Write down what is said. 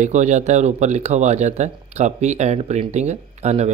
हो जाता है और ऊपर लिखा हुआ आ जाता है copy and printing unavailable.